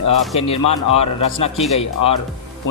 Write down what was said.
के निर्माण और रचना की गई और।